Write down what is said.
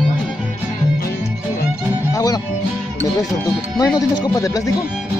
Ah, bueno, me presto tu... ¿No tienes copas de plástico?